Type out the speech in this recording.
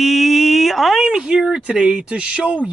I'm here today to show